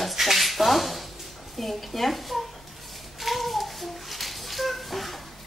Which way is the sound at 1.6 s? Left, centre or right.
Centre.